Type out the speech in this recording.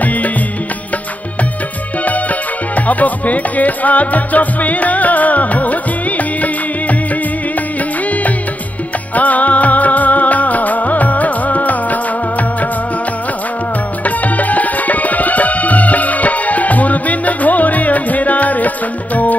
अब फेंके आग चौपेरा हो जी। गुरु बिन घोर अंधेरा रे संतो।